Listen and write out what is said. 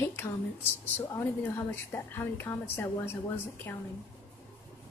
Hate comments, so I don't even know how many comments that was. I wasn't counting.